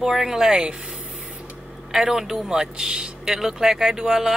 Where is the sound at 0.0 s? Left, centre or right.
Centre.